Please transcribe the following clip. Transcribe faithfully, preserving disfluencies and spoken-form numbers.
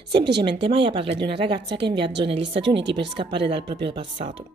Semplicemente Maya parla di una ragazza che è in viaggio negli Stati Uniti per scappare dal proprio passato.